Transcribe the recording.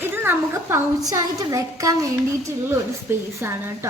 ഇത് നമുക്ക് പൗച്ചായിട്ട് വെക്കാൻ വേണ്ടിയിട്ടുള്ള ഒരു സ്പേസ് ആണ് കേട്ടോ.